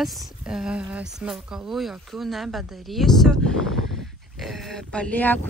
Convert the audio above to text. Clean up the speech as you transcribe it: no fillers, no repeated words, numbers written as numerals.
Smilkalų jokių nebedarysiu. Palieku.